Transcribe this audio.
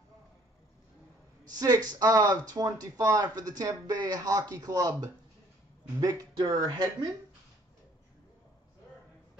6 of 25 for the Tampa Bay Hockey Club, Victor Hedman.